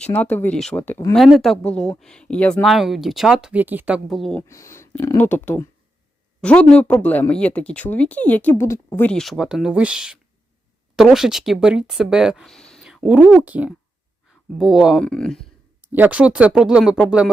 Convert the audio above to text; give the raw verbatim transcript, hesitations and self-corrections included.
Починати вирішувати. В мене так було, і я знаю дівчат, в яких так було. Ну, тобто, жодної проблеми. Є такі чоловіки, які будуть вирішувати. Ну, ви ж трошечки беріть себе у руки, бо якщо це проблеми, проблеми,